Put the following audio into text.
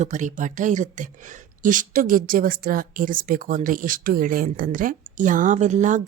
ಪರಿಪಾಠ ಇರುತ್ತೆ. ಎಷ್ಟು ಗೆಜ್ಜೆ ವಸ್ತ್ರ ಏರಿಸಬೇಕು ಅಂದರೆ ಎಷ್ಟು ಎಳೆ ಅಂತಂದರೆ ಯಾವೆಲ್ಲ.